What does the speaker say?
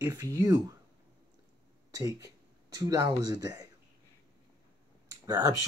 If you take $2 a day, now I'm sure.